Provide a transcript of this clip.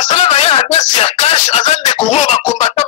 Asala na ye adresse ya cash, aza ndeko oyo bakombata.